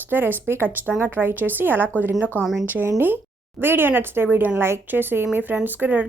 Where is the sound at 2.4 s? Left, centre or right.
Centre.